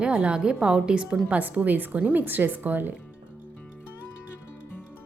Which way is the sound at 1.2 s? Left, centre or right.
Right.